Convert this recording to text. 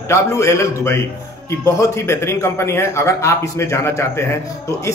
WLL Dubai की बहुत ही बेहतरीन कंपनी है। अगर आप इसमें जाना चाहते हैं तो इस